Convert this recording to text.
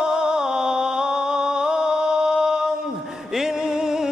إن.